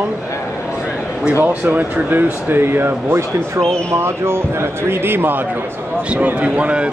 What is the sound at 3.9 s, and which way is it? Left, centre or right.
A man's voice, right.